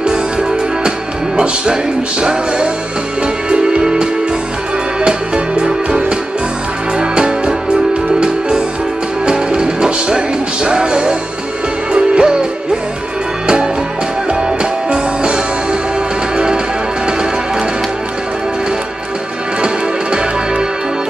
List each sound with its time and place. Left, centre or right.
0.0 s music: right
14.6 s music: right
19.6 s music: right